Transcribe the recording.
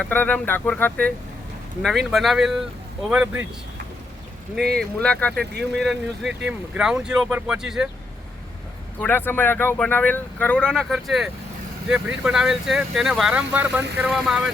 યાત્રાધામ ડાકોર ખાતે નવીન બનાવેલ ઓવરબ્રિજની મુલાકાતે દીવ મિરર ન્યૂઝની team ground zero પર પહોંચી છે. થોડા સમય અગાઉ બનાવેલ કરોડોના ખર્ચે જે બ્રિજ બનાવેલ છે તેને વારંવાર બંધ કરવામાં આવે.